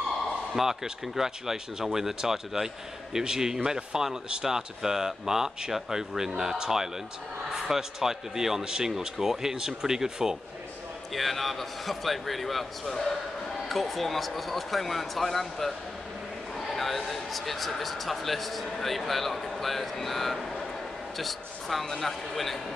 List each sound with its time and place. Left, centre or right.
0.6 s speech: centre
11.1 s speech: centre
12.8 s a man's voice: centre
13.7 s speech: centre